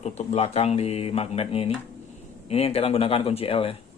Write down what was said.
Tutup belakang di magnetnya ini. Ini yang kita gunakan kunci L ya.